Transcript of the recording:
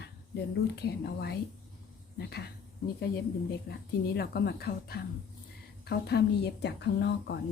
เดินรูดแขนเอาไว้ นะคะ นี่ก็เย็บดุมเล็กละทีนี้เราก็มาเข้าถ้ำ เข้าถ้ำนี่เย็บจากข้างนอกก่อน